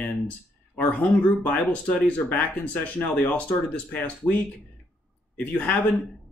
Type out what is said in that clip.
And our home group Bible studies are back in session now. They all started this past week. If you haven't